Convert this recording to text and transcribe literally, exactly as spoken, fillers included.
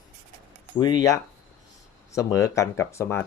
วิริยะเสมอกันกับสมา